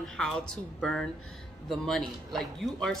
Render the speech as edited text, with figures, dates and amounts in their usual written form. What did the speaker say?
How to burn the money. Like, you are